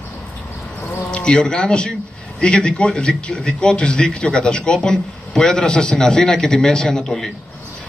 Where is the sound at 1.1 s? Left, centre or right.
Centre.